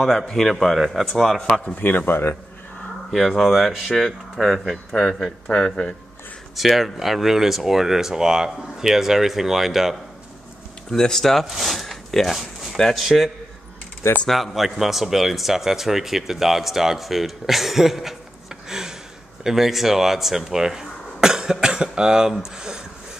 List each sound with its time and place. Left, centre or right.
0.0 s speech: centre
1.8 s speech: left
3.1 s speech: centre
6.5 s speech: centre
10.9 s speech: centre
14.3 s speech: centre
18.7 s a sound: centre
19.4 s speech: centre